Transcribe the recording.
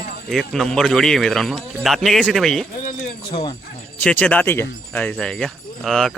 एक नंबर जोडी आहे मित्रांनो. दात में कैसे थे भाई ये? छवन. छे छे दात है क्या? ऐसा है क्या?